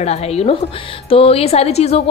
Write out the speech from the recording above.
है, you know. तो ये सारी चीज़ों को।